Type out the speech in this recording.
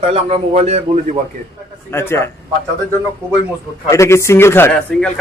তাহলে আমরা মোবাইলে বলে দিব আর কি। আচ্ছা। বাচ্চাদের জন্য খুবই মজবুত খাট। এটা কি সিঙ্গেল খাট? হ্যাঁ, সিঙ্গেল।